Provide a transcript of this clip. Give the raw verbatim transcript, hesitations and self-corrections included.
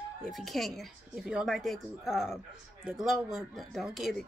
If you can. If you don't like that, uh, the glow one, don't get it.